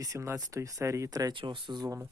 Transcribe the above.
18-ї серії третього сезону.